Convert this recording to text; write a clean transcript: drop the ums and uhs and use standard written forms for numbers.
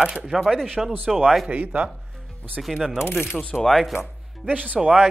Já vai deixando o seu like aí, tá? Você que ainda não deixou o seu like, ó, deixa seu like.